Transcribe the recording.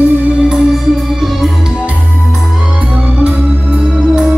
Siempre.